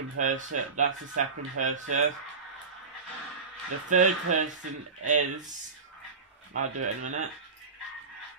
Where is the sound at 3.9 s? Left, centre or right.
Right.